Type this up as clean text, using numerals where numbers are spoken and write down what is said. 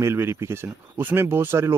Mail verification, उसमें बहुत सारे लोग।